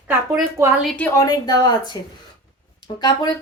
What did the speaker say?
কাপড়ের কোয়ালিটি অনেক দেওয়া আছে, কাপড়ের।